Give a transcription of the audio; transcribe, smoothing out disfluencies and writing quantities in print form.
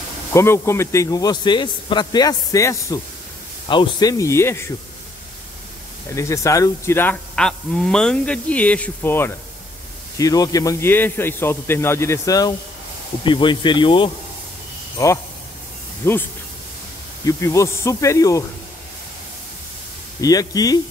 Como eu comentei com vocês, para ter acesso ao semi-eixo, é necessário tirar a manga de eixo fora. Tirou aqui a manga de eixo, aí solta o terminal de direção, o pivô inferior, ó, justo, e o pivô superior. E aqui